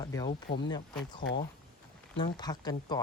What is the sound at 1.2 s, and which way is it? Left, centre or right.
Speech, left.